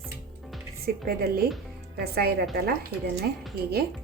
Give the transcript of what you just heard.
ಸಿಪ್ಪೆದಲ್ಲಿ ರಸ ಇರತ್ತಲ್ಲ, ಇದನ್ನೇ ಹೀಗೆ.